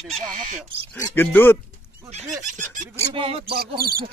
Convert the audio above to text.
Gede banget ya. Gendut. Gede, gede banget bagong.